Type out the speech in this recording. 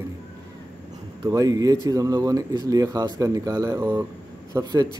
तो भाई ये चीज़ हम लोगों ने इसलिए ख़ास कर निकाला है। और सबसे अच्छी।